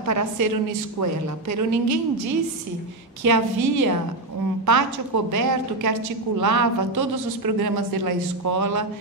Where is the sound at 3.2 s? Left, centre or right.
Right.